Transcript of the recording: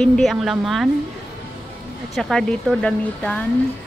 Hindi ang laman. At saka dito damitan.